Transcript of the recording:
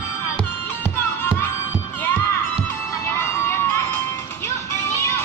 Kalau disco kan? Ya, ada lagunya kan? Yuk nyanyi yuk.